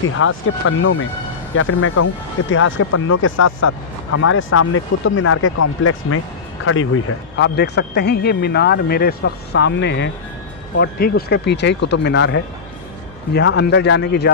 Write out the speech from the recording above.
इतिहास के पन्नों में, या फिर मैं कहूँ इतिहास के पन्नों के साथ साथ हमारे सामने कुतुब मीनार के कॉम्प्लेक्स में खड़ी हुई है। आप देख सकते हैं ये मीनार मेरे इस वक्त सामने है और ठीक उसके पीछे ही कुतुब मीनार है। यहाँ अंदर जाने की।